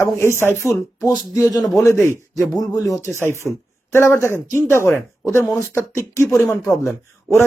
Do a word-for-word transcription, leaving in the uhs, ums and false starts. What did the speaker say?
এবং এই সাইফুল পোস্ট দিয়ে যেন বলে দেই যে বুলবুলি হচ্ছে সাইফুল। তাহলে আবার দেখেন, চিন্তা করেন ওদের মনস্তাত্ত্বিক কি পরিমাণ প্রবলেম। ওরা।